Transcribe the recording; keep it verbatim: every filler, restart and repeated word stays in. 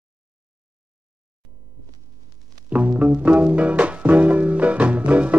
(no speech)